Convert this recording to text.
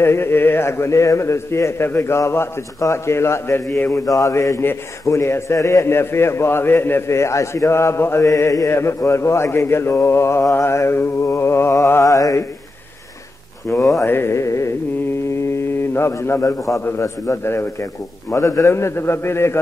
Gunê min li stûyê te bi gava tu çiqa kêla derziyê hûn davêjnê hûn ê serê nefê bavê nefê eşîra bavê yê min qurban kin gelo. Nabijin meriv bixape bi Resûlullah derew ke ku. Madem derew ne dibra bêle yeka.